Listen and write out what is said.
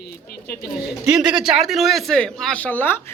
3 থেকে 4 দিন হয়েছে মাশাআল্লাহ।